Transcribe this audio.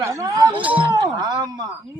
ஆமா.